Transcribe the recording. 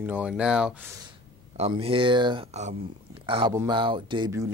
You know, and now I'm here, I'm album out, debut.